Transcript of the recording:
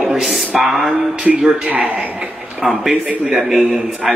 Respond to your tag. Basically, that means I